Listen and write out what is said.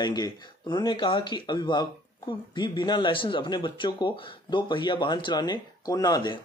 जाएंगे। उन्होंने कहा कि अभिभावक भी बिना लाइसेंस अपने बच्चों को दो पहिया वाहन चलाने को ना दें।